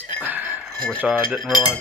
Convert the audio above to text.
which I didn't realize.